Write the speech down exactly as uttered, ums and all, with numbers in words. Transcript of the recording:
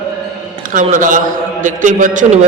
আপনারা দেখতেই পাচ্ছেন।